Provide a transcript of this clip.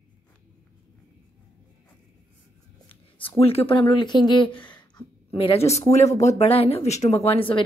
School के ऊपर हम लोग लिखेंगे, मेरा जो स्कूल है वो बहुत बड़ा है ना, विष्णु भगवान is a.